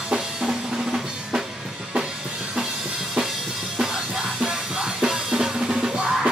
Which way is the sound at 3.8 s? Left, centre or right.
Centre.